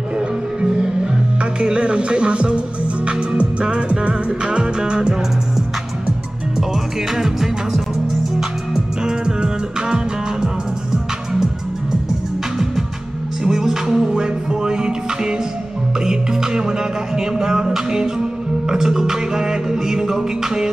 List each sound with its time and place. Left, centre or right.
1.4 s music: right
7.2 s music: centre
9.0 s music: right
13.4 s music: centre